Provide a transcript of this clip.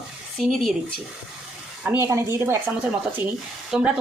চিনি দিয়ে দিচ্ছি। আমি এখানে দিয়ে দেবো 1 চামচের মতো চিনি। তোমরা।